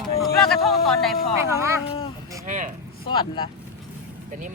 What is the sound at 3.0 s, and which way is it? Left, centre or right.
Speech, centre.